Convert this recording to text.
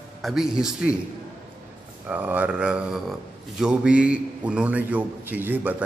अभी हिस्ट्री और जो भी उन्होंने जो चीज़ें बताई।